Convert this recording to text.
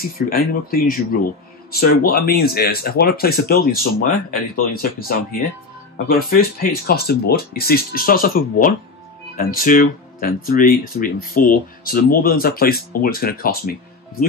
Through any number of cleans you rule. So what that means is, if I want to place a building somewhere, any building tokens down here, I've got to first pay its cost in wood. You see, it starts off with 1, then 2, then 3, 3, and 4. So the more buildings I place, the more it's going to cost me. If you look